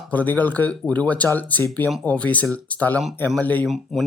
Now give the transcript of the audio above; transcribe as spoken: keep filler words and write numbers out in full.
പ്രതികൾക്ക് Uruvachal C P M ഓഫീസിൽ സ്ഥലം എം എൽ എയും മുൻ.